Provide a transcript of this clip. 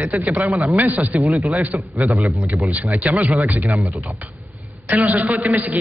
Τέτοια πράγματα μέσα στη Βουλή τουλάχιστον δεν τα βλέπουμε και πολύ συχνά. Και αμέσως μετά ξεκινάμε με το top. Θέλω να σας πω ότι είμαι.